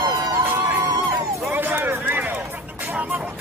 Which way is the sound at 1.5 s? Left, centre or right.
Right.